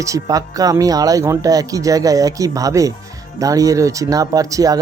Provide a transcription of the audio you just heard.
পাক্কা আমি 2.5 ঘন্টা একই জায়গায় একইভাবে দাঁড়িয়ে রয়েছি, না পারছি।